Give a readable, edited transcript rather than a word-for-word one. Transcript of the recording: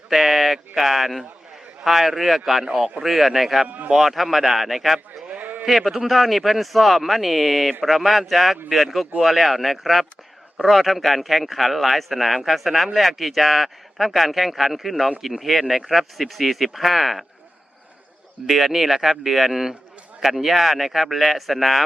แต่การ พายเรือการออกเรือนะครับบอธรรมดานะครับ เทพปทุมทองนี่เพิ่นซ้อมมานี่ประมาณจากเดือนกว่าๆแล้วนะครับ รอทำการแข่งขันหลายสนามครับ สนามแรกที่จะทำการแข่งขันคือหนองกินเพนนะครับ 14 15 เดือนนี้แหละครับ เดือนกันยานะครับ และสนาม